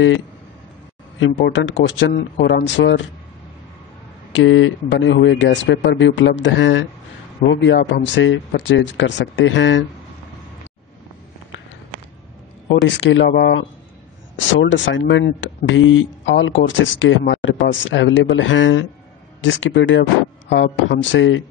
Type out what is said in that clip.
Important question और answer के बने हुए गैस पेपर भी उपलब्ध हैं, वो भी आप हमसे परचेज कर सकते हैं। और इसके अलावा सोल्ड असाइनमेंट भी ऑल कोर्सेज के हमारे पास अवेलेबल हैं, जिसकी PDF आप हमसे।